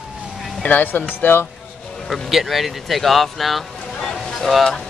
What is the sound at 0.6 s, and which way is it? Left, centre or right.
Speech, left.